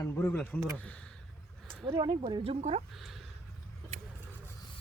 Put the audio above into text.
বড়িগুলো সুন্দর আছে। ওরে অনেক বড়, জুম করো।